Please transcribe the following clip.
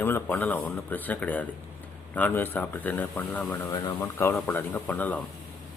டைமில் பண்ணலாம், ஒன்றும் பிரச்சனை கிடையாது. நான்வெஜ் சாப்பிட்டுட்டு என்ன பண்ணலாம் வேணாமான்னு கவலைப்படாதீங்க, பண்ணலாம்.